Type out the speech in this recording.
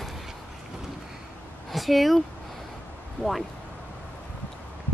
2, 1.